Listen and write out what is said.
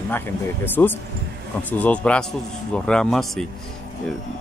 Imagen de Jesús con sus dos brazos, sus dos ramas y